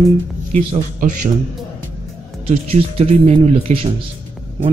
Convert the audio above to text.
Gives us option to choose three menu locations. One.